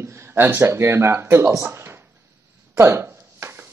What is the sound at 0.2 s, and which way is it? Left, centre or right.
Speech, right.